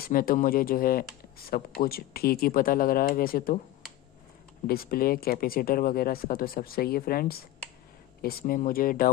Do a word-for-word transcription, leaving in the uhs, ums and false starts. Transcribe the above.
इसमें तो मुझे जो है सब कुछ ठीक ही पता लग रहा है। वैसे तो डिस्प्ले, कैपेसिटर वगैरह इसका तो सब सही है फ्रेंड्स। इसमें मुझे डाउट।